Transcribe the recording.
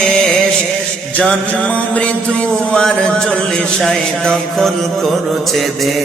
জন্ম মৃত্যু আর জলসায় দখল করছে দেশ।